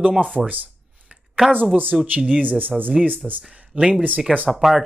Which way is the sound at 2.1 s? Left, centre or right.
Right.